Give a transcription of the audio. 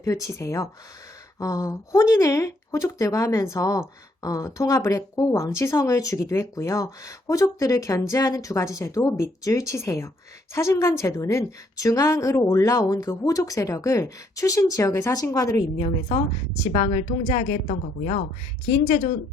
표치세요. 혼인을 호족들과 하면서 통합을 했고 왕시성을 주기도 했고요. 호족들을 견제하는 두 가지 제도 밑줄 치세요. 사신관 제도는 중앙으로 올라온 그 호족 세력을 출신 지역의 사신관으로 임명해서 지방을 통제하게 했던 거고요. 기인 제도.